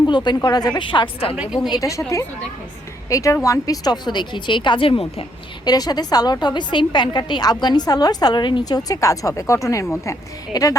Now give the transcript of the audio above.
Open করা যাবে shirt style, এবং এটার সাথে এটার ওয়ান পিস টপসও দেখিয়েছি এই কাজের মধ্যে। এটার সাথে সালোয়ারটা হবে সেম প্যান্ট কাটি আফগানি সালোয়ার, সালোয়ারের নিচে হচ্ছে কাজ হবে কটনের মধ্যে। এটার।